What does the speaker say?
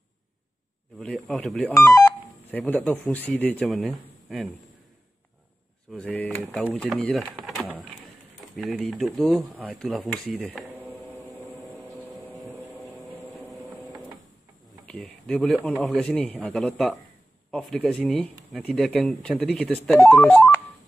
Dia boleh off, dia boleh on lah. Saya pun tak tahu fungsi dia macam mana kan. So saya tahu macam ni je lah. Bila dia hidup tu, itulah fungsi dia. Okey, dia boleh on off kat sini. Kalau tak off dekat sini, nanti dia akan macam tadi kita start dia terus.